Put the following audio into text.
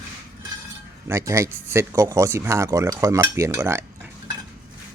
น่าจะให้เซ็ตกข15ก่อนแล้วค่อยมาเปลี่ยนก็ได้